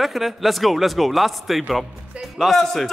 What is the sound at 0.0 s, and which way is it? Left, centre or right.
A man's voice, centre.